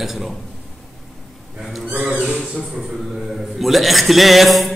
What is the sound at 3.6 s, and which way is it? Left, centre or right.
A man's voice, centre.